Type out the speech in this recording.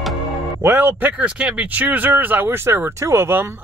Well, pickers can't be choosers. I wish there were two of them.